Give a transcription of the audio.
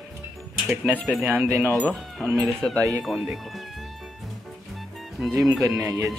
Fitness पे ध्यान देना होगा। और मेरे साथ आइए कौन, देखो जिम करने आई है।